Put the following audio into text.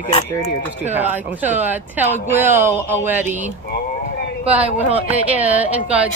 Get it dirty or just do half? To tell Grill already. But well, it's got.